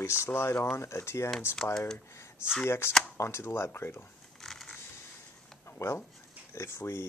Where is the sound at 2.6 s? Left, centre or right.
Left.